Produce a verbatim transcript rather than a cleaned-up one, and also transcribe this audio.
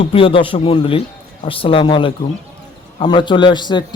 প্রিয় দর্শক মণ্ডলী, আসসালামু আলাইকুম। আমরা চলে আসছি একটি।